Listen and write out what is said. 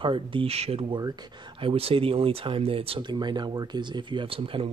Part, these should work. I would say the only time that something might not work is if you have some kind of